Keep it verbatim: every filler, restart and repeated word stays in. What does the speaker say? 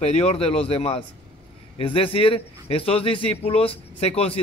Superior de los demás. Es decir, estos discípulos se consideraban